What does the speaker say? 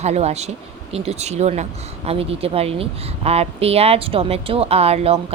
ভালো আসে, কিন্তু ছিল না, আমি দিতে পারিনি। আর পেঁয়াজ, টমেটো আর লঙ্কা।